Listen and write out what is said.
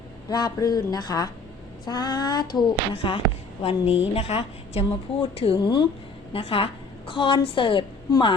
ราบรื่นนะคะ สาธุนะคะ วันนี้นะคะจะมาพูดถึงนะคะคอนเสิร์ตหมา